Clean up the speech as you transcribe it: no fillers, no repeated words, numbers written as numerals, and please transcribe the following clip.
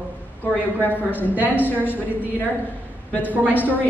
choreographers and dancers within theater. But for my story,